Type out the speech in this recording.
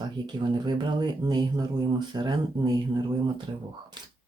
Які вони вибрали. Не ігноруємо сирен, не ігноруємо тривог.